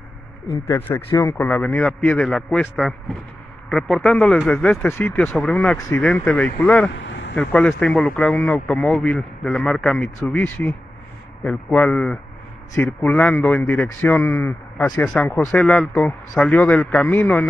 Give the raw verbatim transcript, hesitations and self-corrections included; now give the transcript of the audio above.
Intersección con la avenida Pie de la Cuesta, reportándoles desde este sitio sobre un accidente vehicular, el cual está involucrado un automóvil de la marca Mitsubishi, el cual, circulando en dirección hacia San José el Alto, salió del camino en